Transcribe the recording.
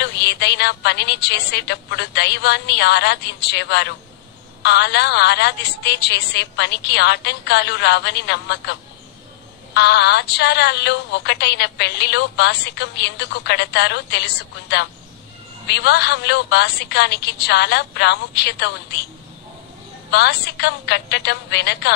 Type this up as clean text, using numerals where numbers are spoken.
ఏదైనా పనిని చేసేటప్పుడు దైవాన్ని ఆరాధించేవారు. అలా ఆరాధిస్తే చేసే పనికి ఆటంకాలు రావని నమ్మకం. ఆ ఆచారాల్లో ఒకటైన పెళ్లిలో బాసికం ఎందుకు కడతారో తెలుసుకుందాం. వివాహంలో బాసికానికి చాలా ప్రాముఖ్యత ఉంది. బాసికం కట్టటం వెనక.